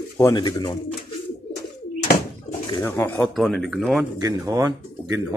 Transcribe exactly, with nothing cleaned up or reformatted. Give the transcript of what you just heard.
هون الجنون. okay، هون حط هون الجنون، جن هون وجن هون.